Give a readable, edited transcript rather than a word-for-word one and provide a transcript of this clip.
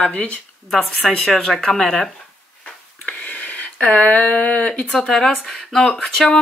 Was w sensie, że kamerę. I co teraz? No, chciałam.